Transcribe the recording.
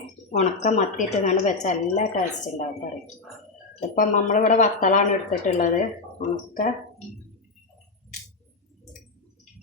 ഉണക്ക മത്തിയിട്ട് കണ്ട് വെച്ചാൽ എല്ലാ ടേസ്റ്റ് ഉണ്ടാവും കറി. ഇപ്പം നമ്മളിവിടെ വത്തളാണ് എടുത്തിട്ടുള്ളത്. ഉണക്ക.